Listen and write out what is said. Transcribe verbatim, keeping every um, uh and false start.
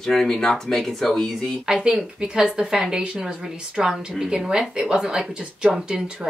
Do you know what I mean? Not to make it so easy. I think because the foundation was really strong to begin with, it wasn't like we just jumped into